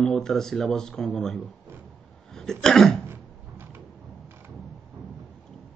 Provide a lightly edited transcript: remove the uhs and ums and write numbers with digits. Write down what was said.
ହେବ, ତାର ସିଲାବସ୍ କ'ଣ କ'ଣ ରହିବ?